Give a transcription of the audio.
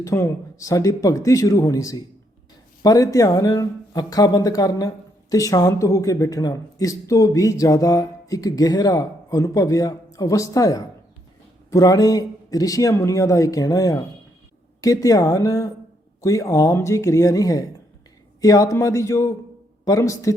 جتھوں ساڈی بھگتی شروع ہونی سی۔ پر ایہہ دھیان، اکھاں بند کرنا تے شانت ہو کے بیٹھنا، اس توں وی زیادہ اک گہرا انوبھو آ، اوستھا آ۔ پرانے رشیاں منیاں دا ایہہ کہنا آ کہ دھیان کوئی عام جیہی کریا نہیں ہے۔ ایہہ آتما دی جو پرم ستھتی۔